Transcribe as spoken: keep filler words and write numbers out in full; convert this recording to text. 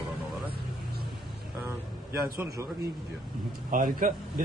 Oran olarak. Ee, yani sonuç olarak iyi gidiyor. Harika.